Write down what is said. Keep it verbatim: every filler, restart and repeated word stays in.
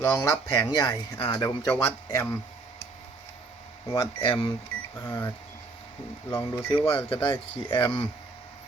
รองรับแผงใหญ่ อ่า เดี๋ยวผมจะวัดแอมป์ วัดแอมป์อ่า ลองดูซิว่าจะได้กี่แอมป์